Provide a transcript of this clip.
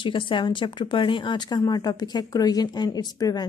का 7 चैप्टर पढ़ रहे हैं। आज का हमारा टॉपिक है corrosion and it's prevention.